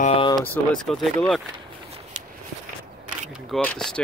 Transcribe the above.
So let's go take a look. We can go up the stairs.